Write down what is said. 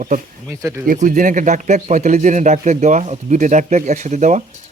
অর্থাৎ 21 দিনে একটা ডাক প্লেগ, 45 দিনে ডাক প্লেগ দেওয়া, অর্থাৎ দুইটা ডাক প্লেগ একসাথে দেওয়া।